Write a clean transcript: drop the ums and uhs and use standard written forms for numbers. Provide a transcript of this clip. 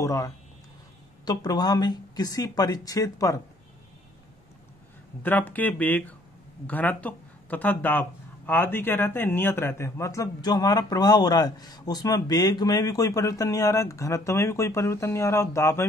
हो रहा है तो प्रवाह में किसी परिच्छेद पर द्रव के वेग, घनत्व तथा दाब आदि क्या रहते हैं, नियत रहते हैं। मतलब जो हमारा प्रवाह हो रहा है उसमें वेग में भी कोई परिवर्तन नहीं आ रहा है, घनत्व में भी कोई परिवर्तन नहीं आ रहा और दाब में।